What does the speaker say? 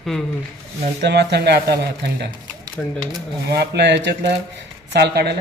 नंतर मग थंड, आता बघा थंड. थंड आहे ना. मग आपल्या ह्याच्यातलं साल काढायला.